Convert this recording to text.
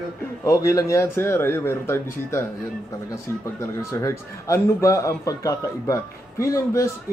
Okay lang yan, sir. Ayun, meron tayong bisita. Ayun, talagang sipag talaga ni Sir Herx. Ano ba ang pagkakaiba? Filinvest.